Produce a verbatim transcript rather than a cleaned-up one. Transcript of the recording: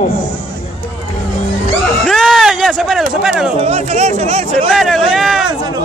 ¡Bien! Ya, sepáralo, sepáralo. Sepáralo ya.